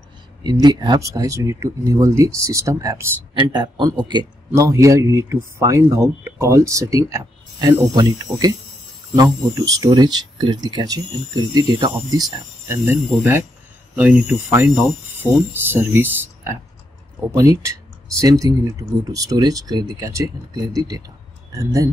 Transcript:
In the apps guys, you need to enable the system apps and tap on OK. Now here you need to find out call setting app and open it. Okay, now go to storage, clear the cache and clear the data of this app, and then go back. Now you need to find out phone service app, open it. Same thing, you need to go to storage, clear the cache and clear the data, and then